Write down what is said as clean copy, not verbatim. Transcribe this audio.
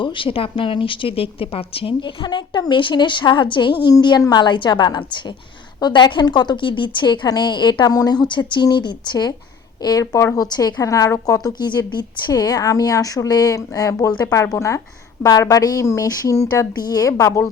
সেটা আপনারা নিশ্চয়ই দেখতে পাচ্ছেন। এখানে একটা মেশিনের সাহায্যে ইন্ডিয়ান মালাই চা বানাচ্ছে। তো দেখেন কত কি দিচ্ছে এখানে, এটা মনে হচ্ছে চিনি দিচ্ছে। এরপর হচ্ছে এখানে আরও কত কি যে দিচ্ছে আমি আসলে বলতে পারবো না। বারবারই মেশিনটা দিয়ে বাবল।